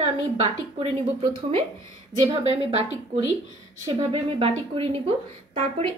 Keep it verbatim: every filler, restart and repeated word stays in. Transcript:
আমি বাটিক করে নিব প্রথমে, যেভাবে আমি বাটিক করি সেভাবে আমি বাটিক করে নিব। তারপরে।